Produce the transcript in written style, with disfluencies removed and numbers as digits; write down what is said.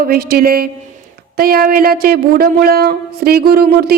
वेष्टिले. तया वेलाचे बुडमुळ श्री गुरुमूर्ती.